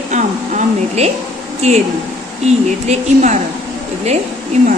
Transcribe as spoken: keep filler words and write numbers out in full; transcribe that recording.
આમ, આમ એટલે કેરી. ઈ એટલે ઇમારત, એટલે ઇમારત.